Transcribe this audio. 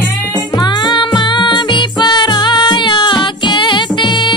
मामा भी पराया कहते।